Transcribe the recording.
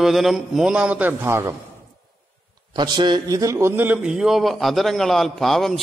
വചനം മൂന്നാമത്തെ ഭാഗം. പക്ഷേ ഇതിൽ ഒന്നിലും ഇയ്യോബ് അധരങ്ങളാൽ പാപം.